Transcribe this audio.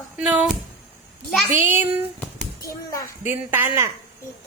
No. Glass. Bin Team na. Bintana.